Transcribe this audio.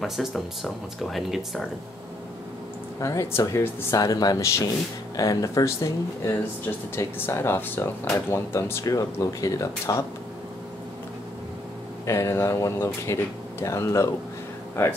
My system. So let's go ahead and get started. Alright, so here's the side of my machine, and the first thing is just to take the side off. So I have one thumb screw up located up top and another one located down low. Alright,